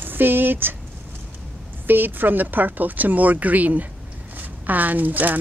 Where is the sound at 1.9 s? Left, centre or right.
Right.